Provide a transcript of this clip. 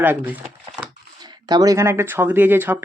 রাখবে। তারপরে এখানে একটা ছক দিয়ে যে ছকটা।